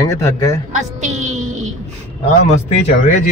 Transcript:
थक गए। मस्ती। हाँ मस्ती चल रही है।